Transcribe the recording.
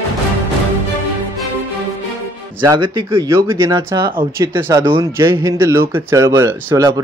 जागतिक योग दिनाचा औचित्य साधून जय हिंद लोक चळवळ सोलापूर.